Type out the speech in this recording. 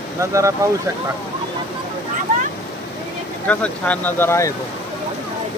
नजारा पाहू शकता, कसा छान नजारा आहे तो.